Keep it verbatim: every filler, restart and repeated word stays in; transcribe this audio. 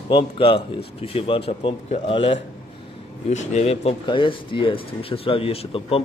Pompka jest, tu się włącza pompkę, ale już nie wiem, pompka jest? Jest. Muszę sprawdzić jeszcze tą pompkę.